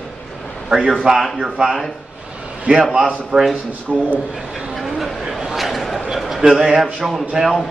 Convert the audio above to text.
Are you five? You're five? Do you have lots of friends in school? Do they have show and tell?